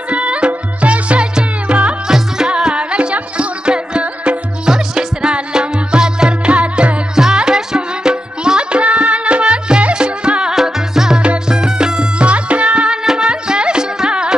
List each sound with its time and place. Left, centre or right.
0.1 s music: right
2.0 s music: centre
7.2 s music: centre